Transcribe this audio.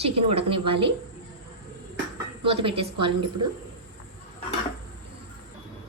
Chicken ఉడకనివ్వాలి. మూత పెట్టేసుకోవాలండి ఇప్పుడు.